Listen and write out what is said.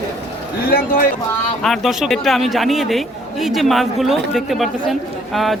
আর দর্শক, এটা আমি জানিয়ে দেই, এই যে মাছগুলো দেখতে পারতেছেন।